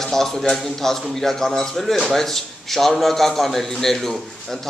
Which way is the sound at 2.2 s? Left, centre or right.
Centre.